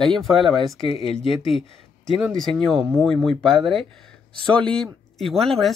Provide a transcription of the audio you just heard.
De ahí en fuera, la verdad es que el Yeti tiene un diseño muy muy padre. Sulley, igual la verdad es